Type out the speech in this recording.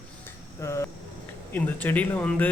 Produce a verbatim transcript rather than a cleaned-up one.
இந்த செடியில் வந்து.